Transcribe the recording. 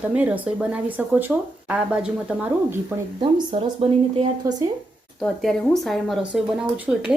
તમે રસોઈ બનાવી શકો છો. આ બાજુમાં તમારું ઘી પણ એકદમ સરસ બનીને તૈયાર થશે. તો અત્યારે હું સાઈડમાં રસોઈ બનાવું છું એટલે.